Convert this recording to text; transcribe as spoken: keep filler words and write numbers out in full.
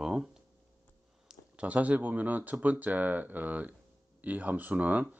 자, 자세히 보면은 첫 번째 어, 이 함수는.